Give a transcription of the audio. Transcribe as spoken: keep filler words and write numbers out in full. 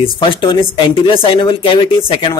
First one is anterior synovial cavity, second.